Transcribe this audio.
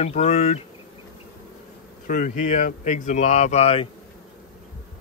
Brood through here, eggs and larvae.